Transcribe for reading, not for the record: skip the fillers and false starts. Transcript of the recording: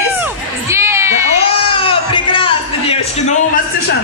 Здесь! Да. О, прекрасно, девочки, ну у вас все шансы.